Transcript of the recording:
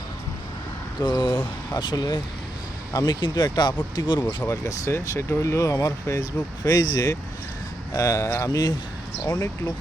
তো আসলে আমি কিন্তু একটা আপত্তি করব সবার কাছে, সেটা হলো আমার ফেসবুক পেজে আমি অনেক লোক।